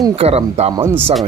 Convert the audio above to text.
Karamdaman sa